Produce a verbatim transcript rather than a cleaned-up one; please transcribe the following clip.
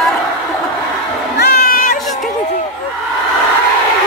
Cállense.